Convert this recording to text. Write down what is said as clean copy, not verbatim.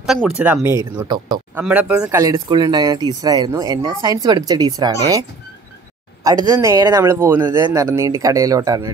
മൊത്തം കുടിച്ചത് അമ്മയായിരുന്നു കേട്ടോ. നമ്മുടെ ഒപ്പം കല്ലടി സ്കൂളിലുണ്ടായിരുന്ന ടീച്ചറായിരുന്നു, എന്നെ സയൻസ് പഠിപ്പിച്ച ടീച്ചറാണേ. അടുത്തത് നേരെ നമ്മൾ പോകുന്നത് നറുനീണ്ടി കടയിലോട്ടാണ്.